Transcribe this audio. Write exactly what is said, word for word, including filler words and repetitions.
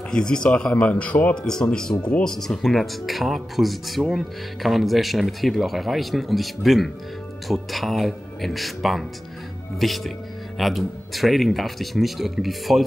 Hier siehst du auch einmal ein Short, ist noch nicht so groß, ist eine hundert K Position, kann man sehr schnell mit Hebel auch erreichen und ich bin total entspannt. Wichtig. Ja, du, Trading darf dich nicht irgendwie voll